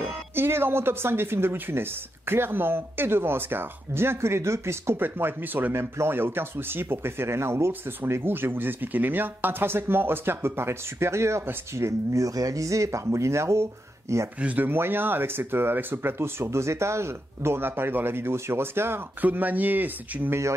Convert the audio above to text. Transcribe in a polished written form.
Il est dans mon top 5 des films de Louis de Funès, clairement, et devant Oscar. Bien que les deux puissent complètement être mis sur le même plan, il n'y a aucun souci pour préférer l'un ou l'autre, ce sont les goûts, je vais vous expliquer les miens. Intrinsèquement, Oscar peut paraître supérieur parce qu'il est mieux réalisé par Molinaro, il y a plus de moyens avec ce plateau sur deux étages, dont on a parlé dans la vidéo sur Oscar. Claude Magnier, c'est une meilleure